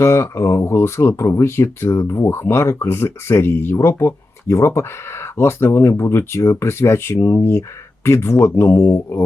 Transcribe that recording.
Оголосили про вихід двох марок з серії Європа. Власне, вони будуть присвячені підводному.